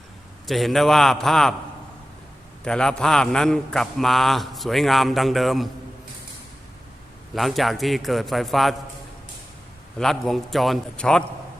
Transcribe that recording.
จะเห็นได้ว่าภาพ แต่ละภาพนั้นกลับมาสวยงามดังเดิม หลังจากที่เกิดไฟฟ้า ลัดวงจรช็อต